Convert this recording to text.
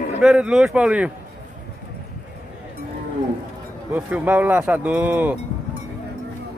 Primeiro de luz, Paulinho. Vou filmar o laçador.